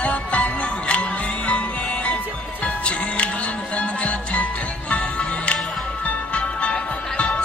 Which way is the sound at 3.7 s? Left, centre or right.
Left.